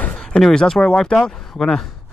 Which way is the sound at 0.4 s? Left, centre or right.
Centre.